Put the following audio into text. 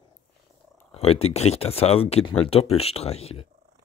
Heute kriegt das Hasenkind mal Doppelstreichel.